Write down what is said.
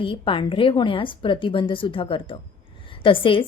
पांढरे होण्यास प्रतिबंध सुद्धा करतं. तसेच.